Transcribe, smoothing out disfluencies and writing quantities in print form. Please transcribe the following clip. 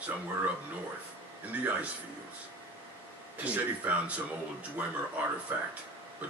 Somewhere up north, in the ice fields. He said he found some old Dwemer artifact, but